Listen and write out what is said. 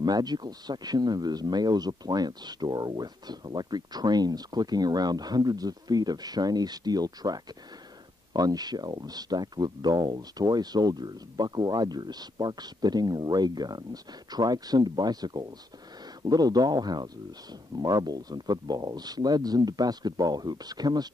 Magical section of his Mayo's appliance store with electric trains clicking around hundreds of feet of shiny steel track. On shelves stacked with dolls, toy soldiers, Buck Rogers, spark-spitting ray guns, trikes and bicycles, little dollhouses, marbles and footballs, sleds and basketball hoops, chemist.